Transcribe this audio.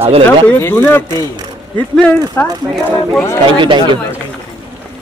पागल है क्या? एक दुनिया इतने साथ। Thank you, thank you.